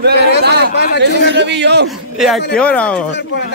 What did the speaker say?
Eso le pasa, Eso lo vi yo. ¿Y a qué hora, vos?